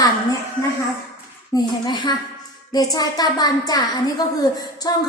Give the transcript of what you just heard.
เนี่ยนะคะ นี่เห็นไหมคะเด็กชายกาบันจ้ะอันนี้ก็คือช่อง